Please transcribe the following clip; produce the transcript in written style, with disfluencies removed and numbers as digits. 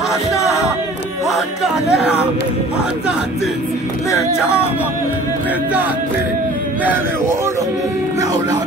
Ha hlaha, ha tlaleha, ha tsatsi le tjhaba, letsatsi le leholo leo la.